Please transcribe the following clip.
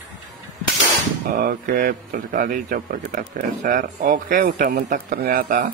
Oke, betul sekali. Coba kita geser. Oke, udah mentok ternyata.